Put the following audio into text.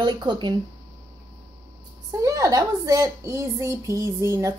Really cooking. So yeah, that was it. Easy peasy, nothing.